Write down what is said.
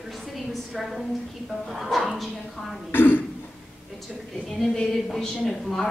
Her city was struggling to keep up with the changing economy. It took the innovative vision of modern